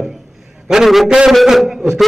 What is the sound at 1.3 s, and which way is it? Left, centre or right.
Speech, centre.